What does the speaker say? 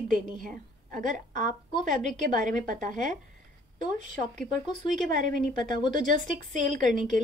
देनी है। अगर आपको फैब्रिक के बारे में पता है तो शॉपकीपर को सुई के बारे में नहीं पता, वो तो जस्ट एक सेल करने के।